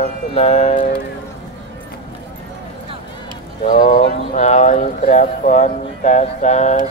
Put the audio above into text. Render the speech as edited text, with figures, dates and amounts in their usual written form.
សនា សូមឲ្យព្រះពុទ្ធសា